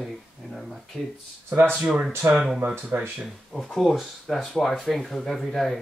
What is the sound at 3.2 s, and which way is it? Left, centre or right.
Speech, centre.